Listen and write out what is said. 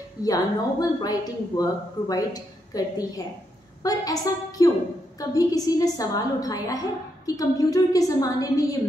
या novel writing work provide करती है। पर ऐसा क्यों? कभी किसी ने सवाल उठाया है कि कंप्यूटर के ज़माने में ये